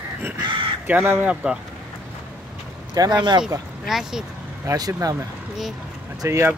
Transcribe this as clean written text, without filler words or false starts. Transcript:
क्या नाम है आपका? क्या नाम है आपका? राशिद। राशिद नाम है जी। अच्छा, ये आप।